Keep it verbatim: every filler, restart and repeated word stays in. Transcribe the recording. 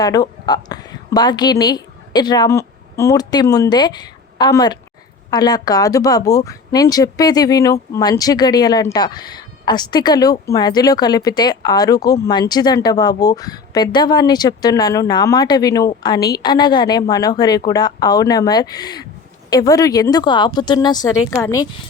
బాగీని రామ్మూర్తి ముందే అమర్. అలా కాదు బాబు, నేను చెప్పేది విను. మంచి గడియలంట. అస్థికలు నదిలో కలిపితే ఆరుకు మంచిదంట బాబు, పెద్దవాణ్ణి చెప్తున్నాను, నా మాట విను అని అనగానే మనోహరి కూడా అవునమర్, ఎవరు ఎందుకు ఆపుతున్నా సరే కానీ.